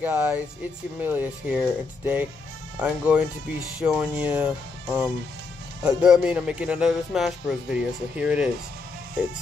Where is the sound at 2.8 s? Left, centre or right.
Centre.